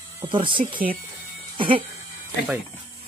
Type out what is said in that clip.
Kotor sikit. Sampai.